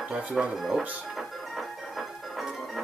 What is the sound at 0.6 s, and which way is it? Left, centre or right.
Music, centre.